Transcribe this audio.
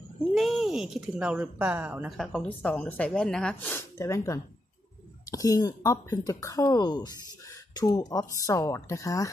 นี่คิดถึงเราหรือเปล่านะคะกองที่สองเดี๋ยวใส่แว่นนะคะใส่แว่นก่อน King of Pentacles Two of Swords นะคะ